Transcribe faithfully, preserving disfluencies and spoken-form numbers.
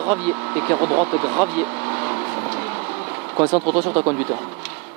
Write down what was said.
Gravier, équerre droite gravier. Concentre-toi sur ta conduite.